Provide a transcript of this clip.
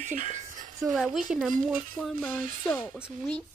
So that we can have more fun by ourselves. We.